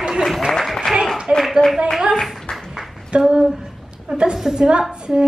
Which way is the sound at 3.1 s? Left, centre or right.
Right.